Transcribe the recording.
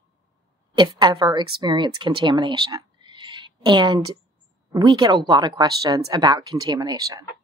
if ever, experience contamination. And we get a lot of questions about contamination.